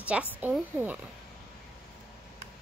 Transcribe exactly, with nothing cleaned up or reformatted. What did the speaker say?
Just in here.